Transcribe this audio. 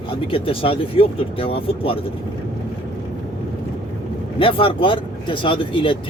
Halbuki tesadüf yoktur, tevafuk vardır. Ne fark var tesadüf ile?